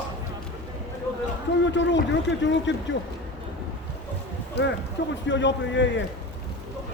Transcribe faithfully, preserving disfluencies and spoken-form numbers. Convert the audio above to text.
저로 저로 이렇게 저렇게 저. 예, 조금 뒤 옆에 예 예.